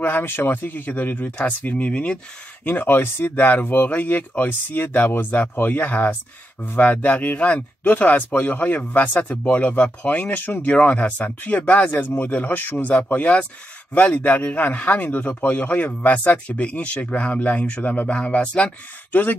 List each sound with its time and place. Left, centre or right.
0.0 s speech: left
2.6 s speech: left
19.1 s speech: left